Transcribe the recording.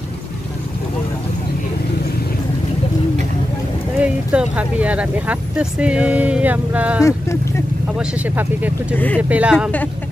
এই তো ভাবি আর আমি হাঁটতেছি, আমরা অবশেষে ভাবিকে খুঁজে খুঁজে পেলাম।